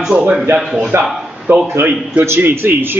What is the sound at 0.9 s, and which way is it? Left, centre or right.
Speech, right.